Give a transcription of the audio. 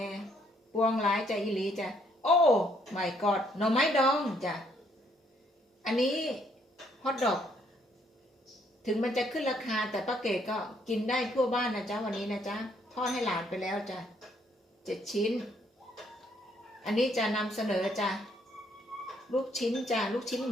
ปวงหลายจ้ะอีหลีจ้ะโอ้ my god หน่อไม้ดองจ้ะ อันนี้ฮอทดอก ถึงมันจะขึ้นราคาแต่ป้าเกดก็กินได้ทั่วบ้านนะจ๊ะวันนี้นะจ๊ะทอดให้หลานไปแล้วจ้ะ7 ชิ้น อันนี้จะนำเสนอจ้ะ ลูกชิ้นจ้ะลูกชิ้น